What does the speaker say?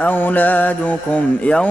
أولادكم.